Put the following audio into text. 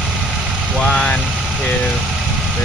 1, 2,